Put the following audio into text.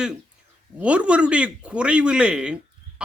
ஒருவருடைய குறைவிலே.